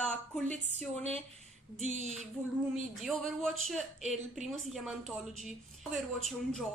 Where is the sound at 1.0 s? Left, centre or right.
Centre.